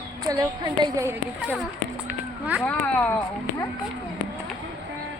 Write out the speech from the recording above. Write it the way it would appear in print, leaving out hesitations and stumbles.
চলো ওখানটাই যাই আগে, চলো। ওয়াও, হ্যাঁ।